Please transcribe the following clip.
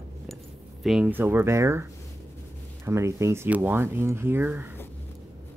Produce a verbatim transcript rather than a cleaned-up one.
The things over there. How many things you want in here?